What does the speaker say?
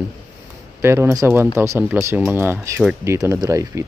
Pero nasa 1,000 plus yung mga short dito na dry fit.